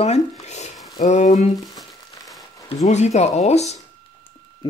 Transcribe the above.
Sein. So sieht er aus.